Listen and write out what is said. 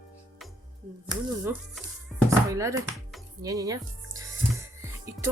No, no, no. Spoilery? Nie, nie, nie. I to.